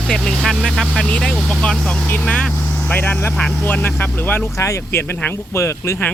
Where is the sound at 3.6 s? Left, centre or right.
Left.